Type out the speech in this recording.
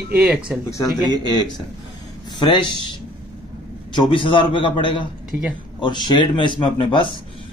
AXL। Pixel 3 AXL fresh 24,000 रुपए का पड़ेगा। ठीक है। और शेड में इसमें अपने पास।